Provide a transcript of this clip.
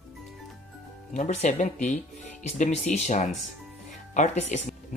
Number 70 is The Musicians. Artist is